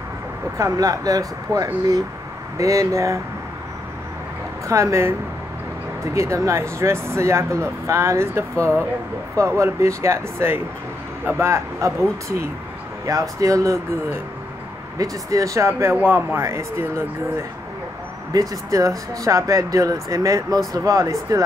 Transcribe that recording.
For coming out there, supporting me, being there, coming to get them nice dresses so y'all can look fine as the fuck. Fuck what a bitch got to say about a boutique. Y'all still look good. Bitches still shop at Walmart and still look good. Bitches still shop at Dillard's, and most of all, they still